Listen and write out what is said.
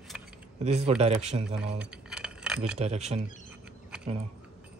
This is for directions and all, which direction, you know.